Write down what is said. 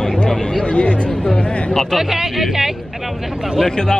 Come on. I've done that for you. Okay, and I'm going to have that one. Look at that.